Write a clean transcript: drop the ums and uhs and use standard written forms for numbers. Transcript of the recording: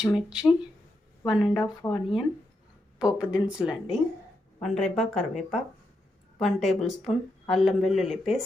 పచ్చిమిర్చి, 1.5 ఆనియన్, పోపు దినుసులు అండి, 1 రెబ్బ కరివేపాకు, 1 టేబుల్ స్పూన్ అల్లం వెల్లుల్లి పేస్ట్.